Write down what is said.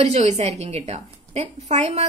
ഒരു ചോയ്സ് ആയിരിക്കും കിട്ടുക. Then 5 mark.